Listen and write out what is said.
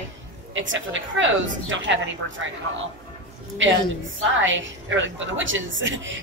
except for the crows, don't have any birthright at all. And Fae, or the witches,